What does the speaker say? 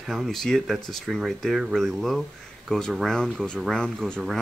Down, you see it? That's the string right there, really low. Goes around, goes around, goes around.